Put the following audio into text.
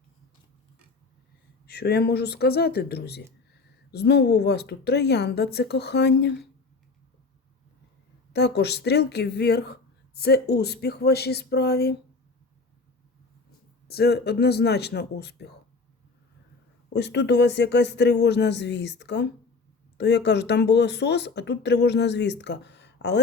Що я можу сказати, друзі? Знову у вас тут троянда, це кохання. Також стрілки вверх, це успіх в вашій справі. Це однозначно успіх. Ось тут у вас якась тривожна звістка. То я кажу, там було SOS, а тут тривожна звістка. Але